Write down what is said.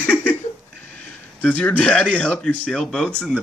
Does your daddy help you sail boats in the